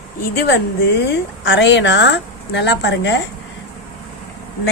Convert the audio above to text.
இது வந்து அரையனா, நல்லா பாருங்க.